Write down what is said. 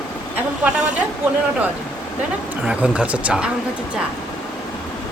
এখন কটা বাজে? 8:45 বাজে, তাই না? এখন খাচ্ছে চা। এখন খাচ্ছে চা।